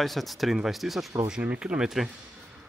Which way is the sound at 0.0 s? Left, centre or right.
Centre.